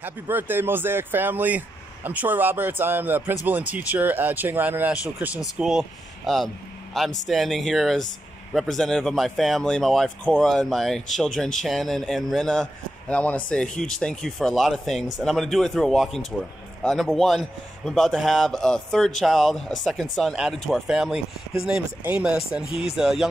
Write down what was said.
Happy birthday, Mosaic family. I'm Troy Roberts. I am the principal and teacher at Chiangrai International Christian School. I'm standing here as representative of my family, my wife Cora, and my children Shannon and Rena. And I want to say a huge thank you for a lot of things, and I'm going to do it through a walking tour. Number one, I'm about to have a third child, a second son added to our family. His name is Amos, and he's a young